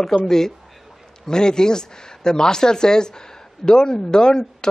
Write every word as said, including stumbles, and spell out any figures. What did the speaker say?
Overcome the many things. The master says, don't don't.